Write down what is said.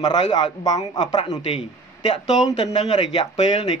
តម្រូវឲ្យបង់ប្រាក់នោះទេ។ ទាក់ទងទៅនឹងរយៈពេលនៃ